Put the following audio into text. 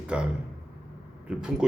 색깔을 품고.